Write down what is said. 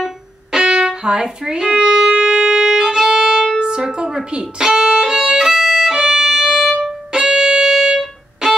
High 3, circle, repeat.